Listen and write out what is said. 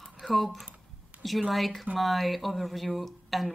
Hope you like my overview and